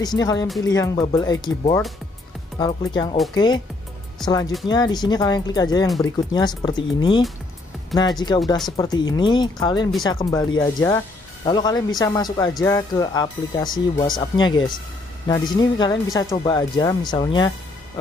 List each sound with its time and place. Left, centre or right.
0.0 s speech: centre
4.2 s speech: centre
4.6 s speech: centre